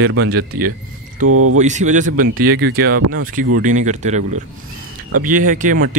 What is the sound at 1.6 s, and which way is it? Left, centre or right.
Speech, right.